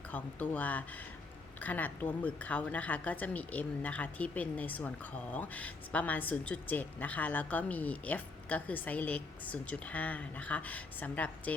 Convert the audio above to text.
ของตัว ขนาดตัวหมึกเขานะคะ ก็จะมี M นะคะที่เป็นในส่วนของประมาณ 0.7 นะคะ แล้วก็มี F ก็คือไซส์เล็ก 0.5 นะคะสำหรับ J